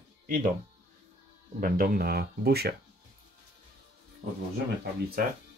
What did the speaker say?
Idą. Będą na busie. Odłożymy tablicę.